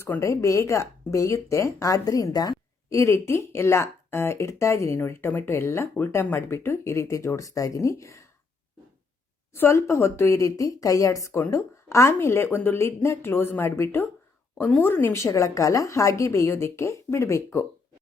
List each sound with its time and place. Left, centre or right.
0.2 s speech: left
2.9 s a woman's voice: left
9.5 s a woman's voice: left
12.8 s speech: left
15.1 s a woman's voice: left